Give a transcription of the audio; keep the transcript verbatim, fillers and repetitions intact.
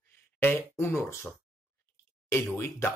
È un orso. E lui da